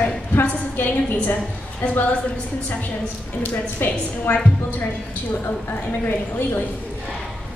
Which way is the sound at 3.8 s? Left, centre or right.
Left.